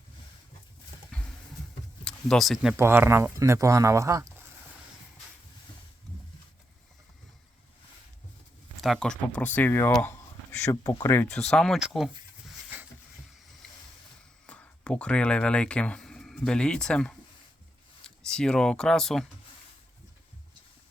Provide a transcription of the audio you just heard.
Досить непогана вага. Також попросив його, щоб покрив цю самочку. Покрили великим бельгійцем сірого окрасу.